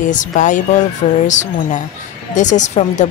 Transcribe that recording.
This Bible verse muna. This is from the